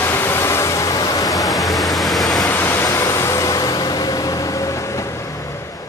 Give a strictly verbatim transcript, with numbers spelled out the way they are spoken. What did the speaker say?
(no speech)